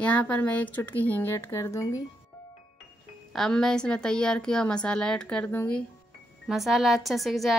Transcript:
यहाँ पर मैं एक चुटकी हींग ऐड कर दूँगी। अब मैं इसमें तैयार किया मसाला ऐड कर दूँगी। मसाला अच्छा सिक जाए।